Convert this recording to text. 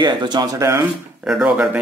है, तो 64 mm draw करते हैं।